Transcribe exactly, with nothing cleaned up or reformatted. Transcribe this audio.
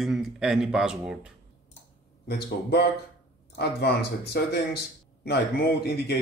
Any password. Let's go back, advanced settings, night mode, indicate.